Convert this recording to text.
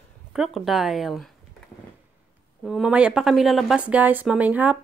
Crocodile. Oh, mamaya pa kami lalabas, guys. Mamayang hapon.